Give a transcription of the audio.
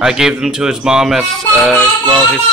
I gave them to his mom as well, his.